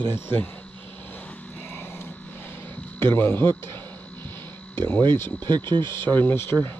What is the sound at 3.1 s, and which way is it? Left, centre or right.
Speech, left.